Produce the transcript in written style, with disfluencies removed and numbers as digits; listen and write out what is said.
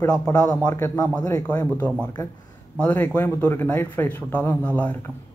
படாத மார்க்கெட்னால் மதுரை கோயம்புத்தூர் மார்க்கெட். மதுரை கோயம்புத்தூருக்கு night flights விட்டாலும் நல்லா இருக்கும்.